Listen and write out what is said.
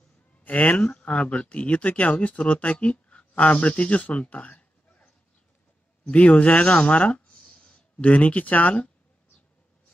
N आवृत्ति, ये तो क्या होगी? श्रोता की आवृत्ति जो सुनता है। बी हो जाएगा हमारा ध्वनि की चाल।